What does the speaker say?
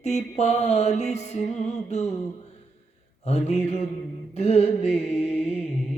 ಪಾಲಿಸಿಂದು ಅನಿರುದ್ಧನೇ.